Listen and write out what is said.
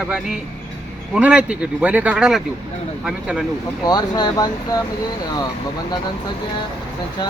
साहेबांनी कोणालाही तिकीट देऊ, भले दगडाला देऊ, आम्ही त्याला निवडून. पवार साहेबांचा म्हणजे बबनदादांचा जे त्यांच्या.